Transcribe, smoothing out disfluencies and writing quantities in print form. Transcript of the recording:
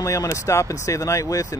I'm going to stop and stay the night with in